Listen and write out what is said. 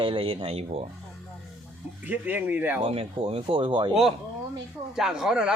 เลยเฮ็ดให้อยู่พ่อ เฮ็ดเองนี่แหล้ว บ่แม่โคแม่โคไปพ่ออยู่ โอ้ โอ้มีคู่ จ้างเขานั่นละ